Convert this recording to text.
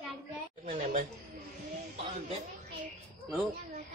Mấy anh em ơi. Nướng.